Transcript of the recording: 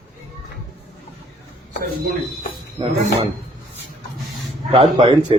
Sir, good morning. Good morning. కాదు, పైన.